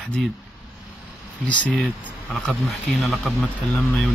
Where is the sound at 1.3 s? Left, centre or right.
Centre.